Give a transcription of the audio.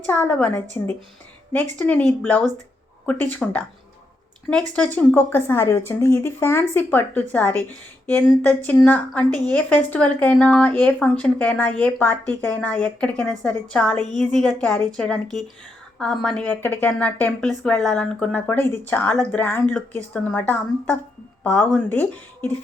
చాలా బాగా నచ్చింది. నెక్స్ట్ నేను ఈ బ్లౌజ్ కుట్టించుకుంటా. నెక్స్ట్ వచ్చి ఇంకొక సారీ వచ్చింది. ఇది ఫ్యాన్సీ పట్టు సారీ. ఎంత చిన్న అంటే ఏ ఫెస్టివల్కైనా, ఏ ఫంక్షన్కైనా, ఏ పార్టీకైనా, ఎక్కడికైనా సరే చాలా ఈజీగా క్యారీ చేయడానికి, మనం ఎక్కడికైనా టెంపుల్స్కి వెళ్ళాలనుకున్నా కూడా ఇది చాలా గ్రాండ్ లుక్ ఇస్తుంది అన్నమాట. అంత బాగుంది ఇది.